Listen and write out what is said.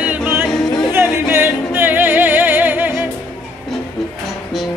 Alma y de mi mente.